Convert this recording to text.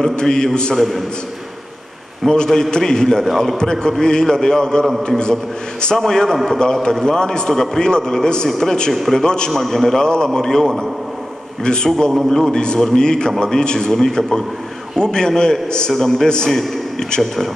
Mrtvi je u Srebrenici. Možda i 3000, ali preko 2000 ja garantujem za to. Samo jedan podatak, 12. Aprila 1993. Pred očima generala Moriona, gdje su uglavnom ljudi iz Zvornika, mladići iz Zvornika, ubijeno je 74.